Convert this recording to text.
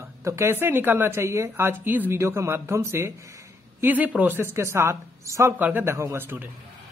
तो कैसे निकालना चाहिए आज इस वीडियो के माध्यम से इजी प्रोसेस के साथ सॉल्व करके दिखाऊंगा स्टूडेंट।